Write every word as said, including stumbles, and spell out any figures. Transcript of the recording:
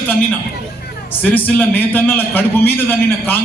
తన్నిన, సిరిసిల్ల నేతన్నల కడుపు మీద తన్నిన కాంగ్రెస్.